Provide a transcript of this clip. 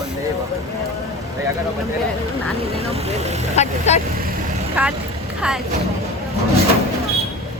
Cut cut cut cut.